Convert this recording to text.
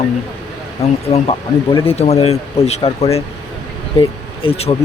এবং আমি বলে দিই তোমাদের পরিষ্কার করে, এই ছবি।